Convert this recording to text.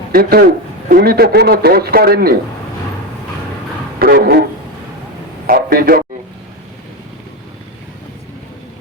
কিন্তু উনি তো কোনো দোষ করেননি। প্রভু, আপনি যখন।